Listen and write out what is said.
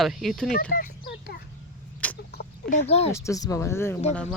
इथून इथं. नुसतंच बाबा मला.